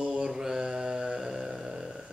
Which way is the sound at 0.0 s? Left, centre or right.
Right.